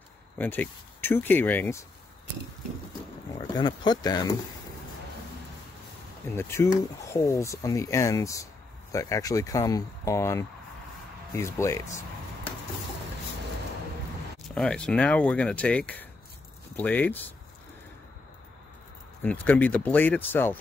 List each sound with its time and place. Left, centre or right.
0.4 s speech: centre
3.3 s speech: centre
6.3 s speech: centre
14.5 s speech: centre
19.2 s speech: centre